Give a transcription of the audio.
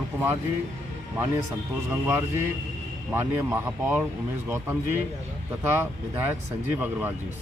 कुमार जी, माननीय संतोष गंगवार जी, माननीय महापौर उमेश गौतम जी तथा विधायक संजीव अग्रवाल जी।